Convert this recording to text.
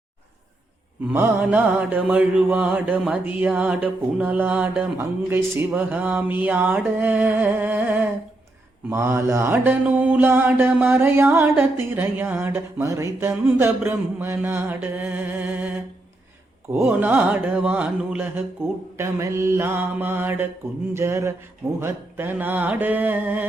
மானாட மழுவாட மதியாட புனலாட மங்கை சிவகாமி ஆட, மாலாட நூலாட மறையாட திரையாட மறை தந்த பிரம்மனாட, கோனாட வானுலக கூட்டமெல்லாம் ஆட குஞ்சர முகத்தனாட.